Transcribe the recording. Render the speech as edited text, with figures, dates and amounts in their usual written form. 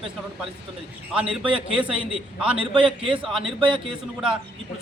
చేసినటువంటి పరిస్థితి ఉన్నది. ఆ నిర్భయ కేసు అయింది. ఆ నిర్భయ కేసును కూడా ఇప్పుడు.